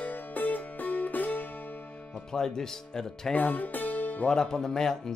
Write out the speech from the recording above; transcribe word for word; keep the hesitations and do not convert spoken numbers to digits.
I played this at a town right up on the mountains.